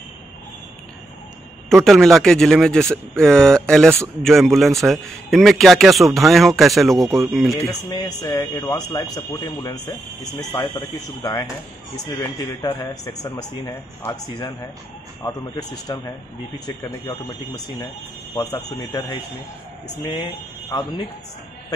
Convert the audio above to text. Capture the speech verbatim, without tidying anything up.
Total मिला के जिले में जैसे एल एस जो एम्बुलेंस है, इनमें क्या क्या सुविधाएं हो, कैसे लोगों को मिलती है? एल एस में advance life support ambulance है, इसमें सारे तरह की सुविधाएं हैं। इसमें वेंटिलेटर है, सक्शन मशीन है, ऑक्सीजन है, ऑटोमेटेड सिस्टम है, बीपी चेक करने की ऑटोमेटिक मशीन है, पल्स ऑक्सीमीटर है। इसमें इसमें आधुनिक।